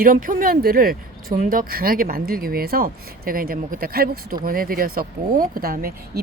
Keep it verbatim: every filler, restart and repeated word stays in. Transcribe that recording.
이런 표면들을 좀 더 강하게 만들기 위해서 제가 이제 뭐 그때 칼국수도 권해드렸었고, 그 다음에 이